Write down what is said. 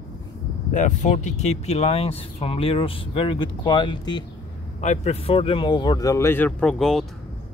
There are 40 kp lines from Leros, very good quality. I prefer them over the Laser Pro Gold.